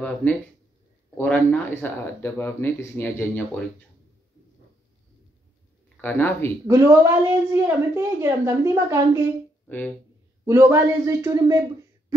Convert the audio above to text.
Baafneeti qorannaa isa adda baafneeti isinii ajajna qoricha. Kanaafi. Global Health jedhamte jedhamta miti maqaan kee. Global Health jechuun immoo.